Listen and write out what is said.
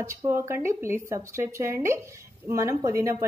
మర్చిపోకండి, please subscribe చేయండి. మనం పుదీనా.